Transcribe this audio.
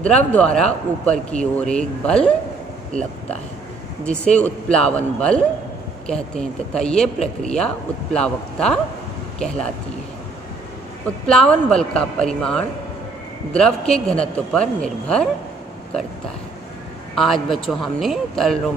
द्रव द्वारा ऊपर की ओर एक बल लगता है जिसे उत्प्लावन बल कहते हैं तथा ये प्रक्रिया उत्प्लावकता कहलाती है। उत्प्लावन बल का परिमाण द्रव के घनत्व पर निर्भर करता है। आज बच्चों हमने तरलों।